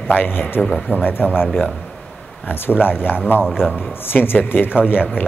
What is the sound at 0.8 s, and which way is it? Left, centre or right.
Speech, left.